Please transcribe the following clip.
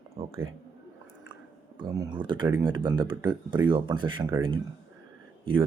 Okay, ഇപ്പോൾ മുഹൂർത്ത ട്രേഡിങ്ങുമായിട്ട് ബന്ധപ്പെട്ട് pre open session കഴിഞ്ഞു.